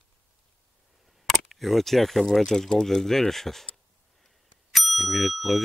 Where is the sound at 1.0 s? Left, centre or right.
Centre.